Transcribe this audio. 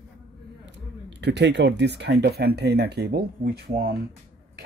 To take out this kind of antenna cable, which one